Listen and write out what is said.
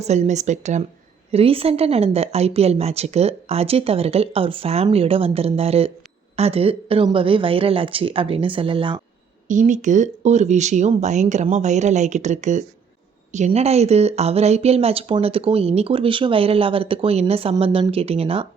Filmi spectrum. ரீசெண்டாக நடந்த IPL மேட்சுக்கு Ajith அவர்கள் அவர் ஃபேமிலியோட வந்திருந்தார். அது ரொம்பவே வைரல் ஆச்சு அப்படின்னு சொல்லலாம். இன்னைக்கு ஒரு விஷயம் பயங்கரமாக வைரல் ஆகிக்கிட்டு இருக்கு. என்னடா இது, அவர் ஐபிஎல் மேட்ச் போனதுக்கும் இன்னைக்கு ஒரு விஷயம் வைரல் ஆகிறதுக்கும் என்ன சம்பந்தம்னு கேட்டிங்கன்னா,